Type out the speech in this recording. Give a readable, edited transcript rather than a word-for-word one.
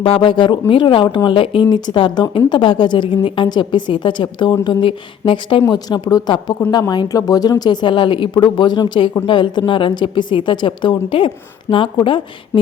బాబాయ్ గారు మీరు రావటం వల్ల ఈ నిశ్చితార్థం ఇంత బాగా జరిగింది అని చెప్పి సీత చెప్తూ ఉంటుంది. నెక్స్ట్ టైం వచ్చినప్పుడు తప్పకుండా మా ఇంట్లో భోజనం చేసి వెళ్ళాలి, ఇప్పుడు భోజనం చేయకుండా వెళ్తున్నారు అని చెప్పి సీత చెప్తూ ఉంటే నాకు కూడా.